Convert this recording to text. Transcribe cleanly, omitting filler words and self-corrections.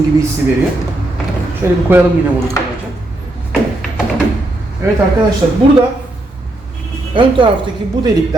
Gibi hissi veriyor. Şöyle bir koyalım yine bunu kabaca. Evet arkadaşlar, burada ön taraftaki bu delikten